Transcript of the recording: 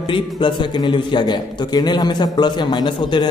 Plus का colonel use किया गया है। तो कर्नल हमेशा प्लस या माइनस होते रहते।